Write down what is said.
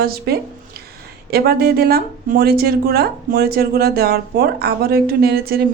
আসবে। এবার দিয়ে দিলাম মরিচের গুঁড়া। মরিচের গুঁড়া দেওয়ার পর আবারও একটু নেড়েচেড়ে।